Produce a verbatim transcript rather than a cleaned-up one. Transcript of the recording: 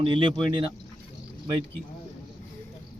వెళ్ళిపోయింది బయటికి.